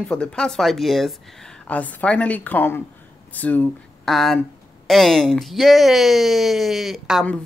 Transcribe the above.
For the past 5 years has finally come to an end. Yay! I'm